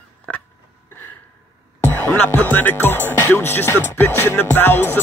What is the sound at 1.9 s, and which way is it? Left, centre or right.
Music, left.